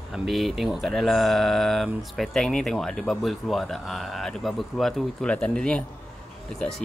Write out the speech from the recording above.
Ambil tengok kat dalam spare tank ni, tengok ada bubble keluar tak. Ada bubble keluar tu, itulah tandanya. Dekat sini.